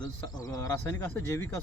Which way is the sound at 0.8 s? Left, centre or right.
Left.